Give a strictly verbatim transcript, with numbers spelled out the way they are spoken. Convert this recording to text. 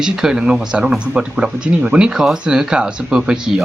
เช่นเคยหลังลงภาษาโลกหนังฟุตบอลที่คุณรักไว้ที่นี่ วันนี้ขอเสนอข่าวสเปอร์ไฟเขียว